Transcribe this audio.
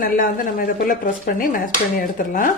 நல்லா வந்து நம்ம இதை போல் ப்ரெஸ் பண்ணி மேஷ் பண்ணி எடுத்துடலாம்.